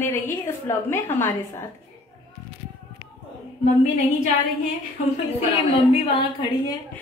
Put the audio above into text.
रहिए इस व्लॉग में हमारे साथ। मम्मी नहीं जा रही हैं, इसलिए मम्मी वहाँ खड़ी हैं।